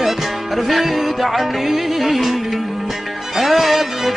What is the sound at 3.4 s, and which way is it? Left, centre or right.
Music, centre.